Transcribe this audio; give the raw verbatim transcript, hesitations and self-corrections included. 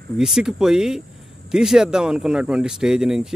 విసిగిపోయి తీసేద్దాం అనుకున్నటువంటి స్టేజ్ నుంచి.